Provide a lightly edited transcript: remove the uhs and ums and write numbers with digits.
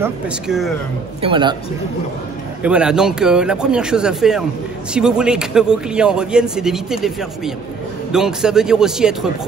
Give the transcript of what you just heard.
Parce que Et voilà. C'est beaucoup long. Et voilà, donc la première chose à faire, si vous voulez que vos clients reviennent, c'est d'éviter de les faire fuir. Donc ça veut dire aussi être